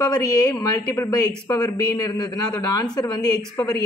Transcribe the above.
Power a multiple by x power பின்னு இருந்ததுன்னா அதோட answer வந்து எக்ஸ் பவர்.